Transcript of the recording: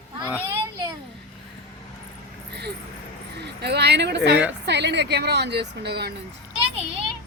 ఏం లేదు. అగో ఆయన కూడా సైలెంట్ గా కెమెరా ఆన్ చేసుకుంటా కాడ నుంచి. ఏమి?